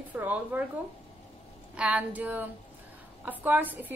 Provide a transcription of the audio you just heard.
For all Virgo. And of course, if